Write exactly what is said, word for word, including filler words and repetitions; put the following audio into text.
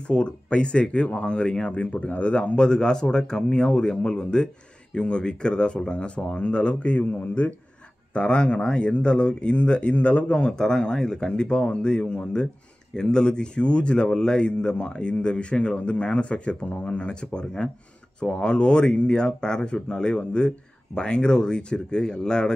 Four பைசேக்கு வாங்குறீங்க அப்படின்னு போட்டுருங்க. அதாவது ஐம்பது காசோட கம்மியாக ஒரு எம்எல் வந்து இவங்க விற்கிறதா சொல்கிறாங்க. ஸோ அந்த அளவுக்கு இவங்க வந்து தராங்கன்னா, எந்த அளவுக்கு இந்த இந்த அளவுக்கு அவங்க தராங்கன்னா, இதில் கண்டிப்பாக வந்து இவங்க வந்து எந்த அளவுக்கு ஹியூஜ் லெவலில் இந்த மா இந்த விஷயங்களை வந்து மேனுஃபேக்சர் பண்ணுவாங்கன்னு நினச்சி பாருங்கள். So all over India பேராஷூட்னாலே வந்து பயங்கர ஒரு ரீச் இருக்குது எல்லா இடம்.